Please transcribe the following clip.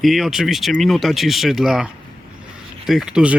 I oczywiście minuta ciszy dla tych, którzy